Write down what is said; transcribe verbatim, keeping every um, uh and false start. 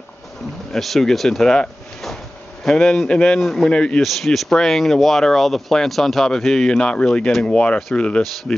As Sue gets into that. And then, and then when you're, you're spraying the water, all the plants on top of here, you're not really getting water through to this, these.